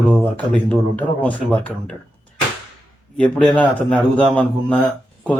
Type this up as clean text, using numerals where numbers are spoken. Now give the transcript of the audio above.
వర్కర్లు హిందువులు ఉంటారు, ఒక ముస్లిం వర్కర్ ఉంటాడు. ఎప్పుడైనా అతన్ని అడుగుదాం అనుకున్నా.